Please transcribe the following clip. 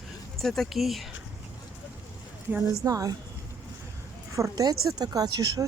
Це такий, я не знаю, фортеця така чи щось.